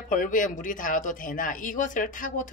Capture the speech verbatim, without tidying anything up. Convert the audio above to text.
벌브에 물이 닿아도 되나 이것을 타고.